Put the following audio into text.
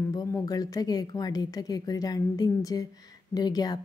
മുകളിലത്തെ കേക്കും അടിയത്തെ കേക്കും ഒരു 2 ഇഞ്ചിന്റെ ഒരു ഗ്യാപ്പ്.